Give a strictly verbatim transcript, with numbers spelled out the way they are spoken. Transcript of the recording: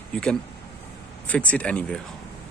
You can fix it anywhere.